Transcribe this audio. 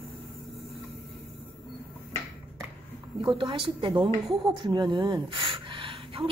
이것도 하실 때 너무 호호 불면은